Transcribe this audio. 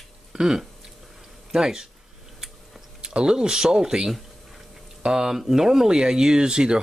Nice. A little salty. Normally I use either